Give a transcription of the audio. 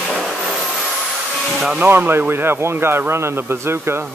Now normally we'd have one guy running the bazooka.